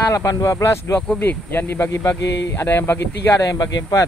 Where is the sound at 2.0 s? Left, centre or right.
Left.